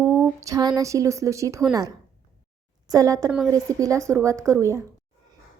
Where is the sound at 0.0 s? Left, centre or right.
Centre.